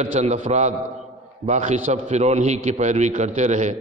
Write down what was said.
चंद अफराद, बाकी सब फ़िरौन ही की पैरवी करते रहे।